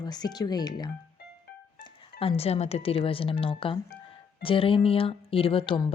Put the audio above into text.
വസിക്കുകയില്ല. അഞ്ചാമത്തെ തിരുവചനം നോക്കാം. ജെറേമിയ 29.